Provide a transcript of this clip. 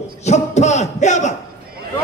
혁파해야만.